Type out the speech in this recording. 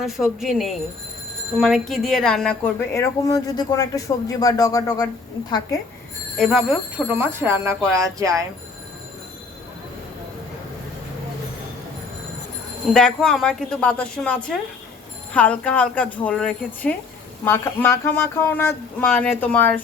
সবজি নেই, মানে কি দিয়ে রান্না করবে, এরকমও যদি কোনো একটা সবজি বা ডগা ডগা থাকে, এভাবেও ছোটো মাছ রান্না করা যায়। দেখো আমার কিন্তু বাতাসি মাছের হালকা হালকা ঝোল রেখেছি, মাখা মাখা মাখাও না, মানে তোমার।